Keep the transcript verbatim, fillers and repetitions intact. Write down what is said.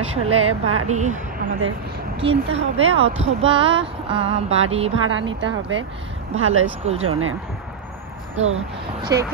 আসলে বাড়ি আমাদের কিনতে হবে অথবা বাড়ি ভাড়া নিতে হবে ভালো স্কুল জোনে। তো সেই।